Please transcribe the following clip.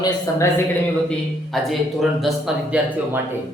Sunrise academy વતી આજે ધોરણ 10ના વિદ્યાર્થીઓ માટે.